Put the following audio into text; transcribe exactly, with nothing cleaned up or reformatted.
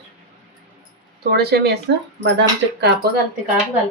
थोडेसे मी असं बदामचे काप घालते, काप घालते.